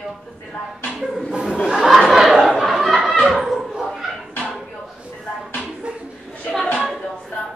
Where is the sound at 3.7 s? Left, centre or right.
Centre.